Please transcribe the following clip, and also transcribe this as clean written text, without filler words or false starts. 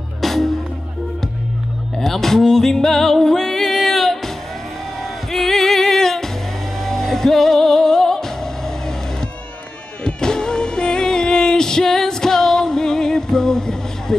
I'm pulling my way in, go. Call me anxious, call me broken, but